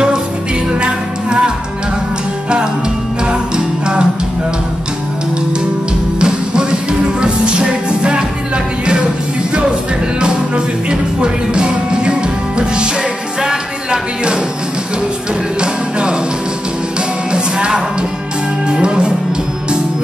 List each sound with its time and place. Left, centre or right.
0.7 s music: right
3.3 s music: right
6.1 s music: right
10.2 s music: right
15.6 s music: right
17.3 s music: right